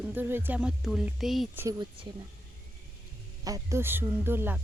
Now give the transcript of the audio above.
সুন্দর হয়েছে, আমার তুলতেই ইচ্ছে করছে না, এত সুন্দর।